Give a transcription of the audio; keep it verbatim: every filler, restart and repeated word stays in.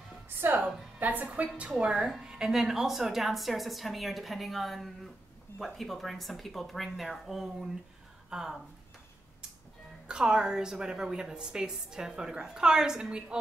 So that's a quick tour. And then also downstairs this time of year, depending on what people bring, some people bring their own um, cars or whatever. We have a space to photograph cars, and we